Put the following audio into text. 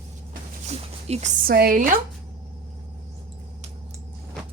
XL.